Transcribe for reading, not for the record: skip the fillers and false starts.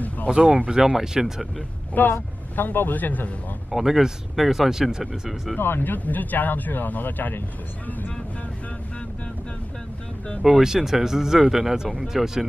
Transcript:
我说我们不是要买现成的。对啊，汤包不是现成的吗？哦，那个算现成的，是不是？对啊，你就加上去了，然后再加点水。我以为现成是热的那种，叫现。